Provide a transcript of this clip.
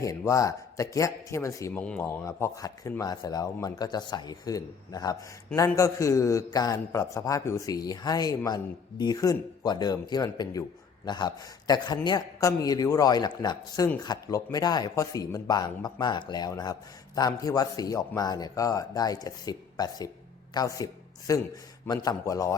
เห็นว่าตะเกียะที่มันสีหมองๆอ่ะพอขัดขึ้นมาเสร็จแล้วมันก็จะใสขึ้นนะครับ นั่นก็คือการปรับสภาพผิวสีให้มันดีขึ้นกว่าเดิมที่มันเป็นอยู่นะครับ แต่คันนี้ก็มีริ้วรอยหนักๆ ซึ่งขัดลบไม่ได้เพราะสีมันบางมากๆแล้วนะครับ ตามที่วัดสีออกมาเนี่ยก็ได้ 70 80 90 ซึ่งมันต่ำกว่า